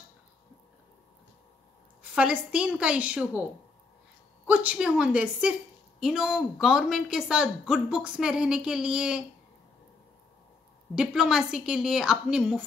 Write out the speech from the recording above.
फ़लस्तीन का इशू हो, कुछ भी होने दे, सिर्फ गवर्नमेंट के साथ गुड बुक्स में रहने के लिए, डिप्लोमेसी के लिए अपनी।